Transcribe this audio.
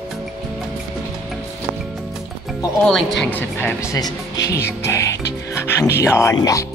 For all intents and purposes, she's dead. And you're next.